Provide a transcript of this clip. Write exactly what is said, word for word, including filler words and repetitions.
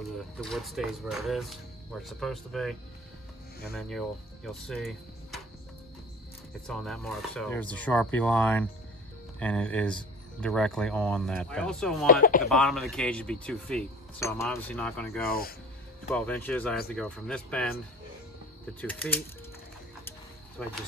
The, the wood stays where it is, where it's supposed to be, and then you'll you'll see it's on that mark. So there's the Sharpie line, and it is directly on that. I also want the bottom of the cage to be two feet, so I'm obviously not gonna go twelve inches. I have to go from this bend to two feet. So I just